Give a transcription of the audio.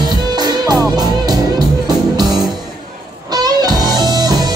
Mama.